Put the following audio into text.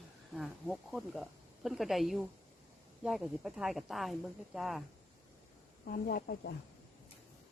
ห้าหกคนก็เพิ่นก็ได้อยู่ ยายก็สิไปถ่ายกับตาให้เบิ่งเด้อจ้า ตามยายไปจ้า